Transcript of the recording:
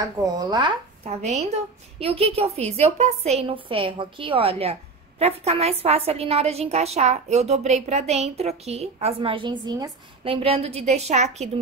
A gola, tá vendo? E o que que eu fiz? Eu passei no ferro aqui, olha, pra ficar mais fácil ali na hora de encaixar. Eu dobrei pra dentro aqui as margenzinhas, lembrando de deixar aqui do